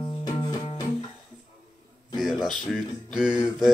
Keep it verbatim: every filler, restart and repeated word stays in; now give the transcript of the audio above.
Vielä syttyy.